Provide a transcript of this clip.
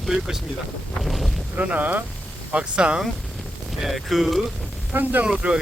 보일 것입니다. 그러나 막상 그 현장으로 들어가게.